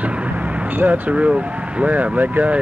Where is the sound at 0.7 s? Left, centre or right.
Right.